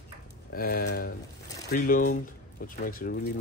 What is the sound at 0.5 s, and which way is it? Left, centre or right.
Speech, left.